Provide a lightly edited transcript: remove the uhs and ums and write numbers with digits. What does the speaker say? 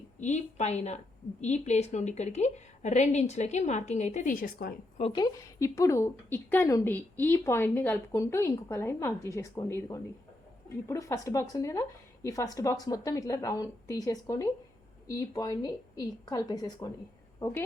ఈ పైన ఈ ప్లేస్ నుండి ఇక్కడికి 2 ఇంచులకి మార్కింగ్ అయితే తీసేసుకోవాలి. ఓకే, ఇప్పుడు ఇక్కడ నుండి ఈ పాయింట్ని కలుపుకుంటూ ఇంకొక లైన్ మార్క్ చేసేసుకోండి. ఇదిగోండి, ఇప్పుడు ఫస్ట్ బాక్స్ ఉంది కదా, ఈ ఫస్ట్ బాక్స్ మొత్తం ఇట్లా రౌండ్ తీసేసుకొని ఈ పాయింట్ని ఈ కలిపేసేసుకోండి. ఓకే.